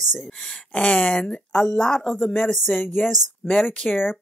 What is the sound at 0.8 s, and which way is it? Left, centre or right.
Speech, left.